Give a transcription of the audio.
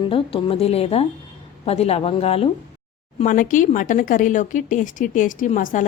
9 లేదా 10 లవంగాలు. మనకి మటన్ కర్రీలోకి టేస్టీ టేస్టీ మసాలా.